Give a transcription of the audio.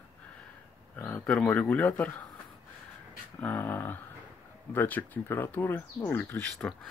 Терморегулятор, датчик температуры, ну, электричества.